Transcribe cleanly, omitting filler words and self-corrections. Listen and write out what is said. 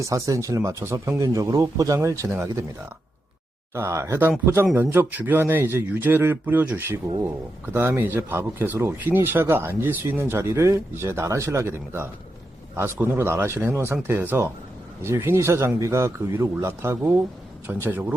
4cm를 맞춰서 평균적으로 포장을 진행하게 됩니다. 자, 해당 포장 면적 주변에 이제 유제를 뿌려주시고, 그 다음에 이제 바브캣으로 휘니샤가 앉을 수 있는 자리를 이제 나라시를 하게 됩니다. 아스콘으로 나라시를 해놓은 상태에서 이제 휘니샤 장비가 그 위로 올라타고 전체적으로